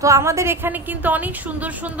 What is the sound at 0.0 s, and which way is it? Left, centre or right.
A woman's voice, centre.